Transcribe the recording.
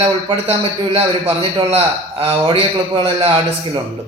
ഉൾപ്പെടുത്താൻ പറ്റില്ല. അവർ പറഞ്ഞിട്ടുള്ള ഓഡിയോ ക്ലിപ്പുകളെല്ലാം ആ ഡിസ്കിലുണ്ട്.